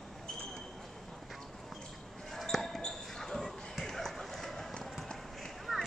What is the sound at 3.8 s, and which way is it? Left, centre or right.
Clip-clop, centre.